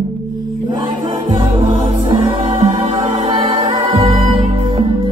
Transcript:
Like underwater.